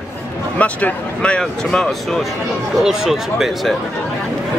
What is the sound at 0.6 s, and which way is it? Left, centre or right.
Speech, left.